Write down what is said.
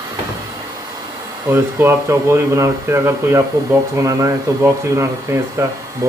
और इसको आप चौकोर भी बना सकते हैं। अगर कोई आपको बॉक्स बनाना है तो बॉक्स ही बना सकते हैं इसका।